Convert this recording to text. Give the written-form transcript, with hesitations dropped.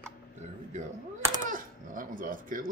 There we go. Now that one's off. Okay,